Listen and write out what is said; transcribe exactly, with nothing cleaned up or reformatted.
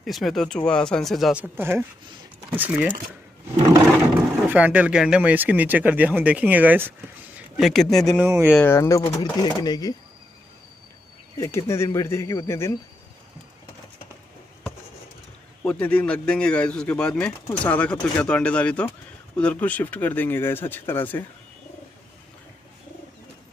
इसमें तो चूहा आसान से जा सकता है, इसलिए तो फैंटेल के अंडे मैं इसके नीचे कर दिया हूँ। देखेंगे गाइस ये कितने दिन ये अंडे पर भिड़ती है कि नहीं की, ये कितने दिन भिड़ती है कि उतने दिन उतने दिन रख देंगे गाइस। उसके बाद में वो सादा खप तो क्या तो अंडे डाली तो उधर को शिफ्ट कर देंगे गाइस अच्छी तरह से।